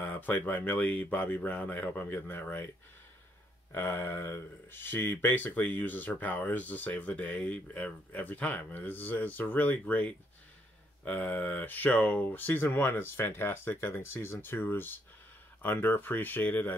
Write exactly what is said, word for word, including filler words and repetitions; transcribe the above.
Uh, played by Millie Bobby Brown. I hope I'm getting that right. Uh, she basically uses her powers to save the day every, every time. It's, it's a really great uh, show. Season one is fantastic. I think season two is underappreciated. I